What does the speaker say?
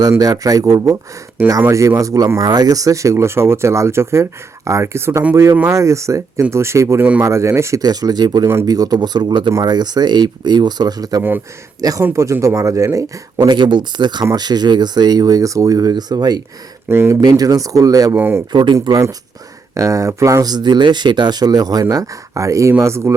দেওয়ার ট্রাই করব। আমার যে মাছগুলো মারা গেছে সেগুলো সব হচ্ছে লাল চোখের, আর কিছু ডাম্বুইয়ার মারা গেছে, কিন্তু সেই পরিমাণ মারা যায় না। শীতে আসলে যে পরিমাণ বিগত বছরগুলোতে মারা গেছে, এই এই বছর আসলে তেমন এখন পর্যন্ত মারা যায় নাই। অনেকে বলতেছে খামার শেষ হয়ে গেছে, এই হয়ে গেছে, ওই হয়ে গেছে। ভাই, মেনটেন্যান্স করলে এবং ফ্লোটিং প্লান্টস দিলে সেটা আসলে হয় না। আর এই মাছগুলো।